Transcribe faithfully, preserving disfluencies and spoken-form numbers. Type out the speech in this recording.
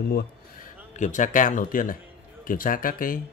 Mua. Kiểm tra cam đầu tiên này, kiểm tra các cái.